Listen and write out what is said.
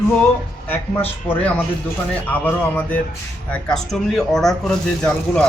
এক মাস পরে আমাদের দোকানে আবারও আমাদের কাস্টমলি অর্ডার করা যে জালগুলো।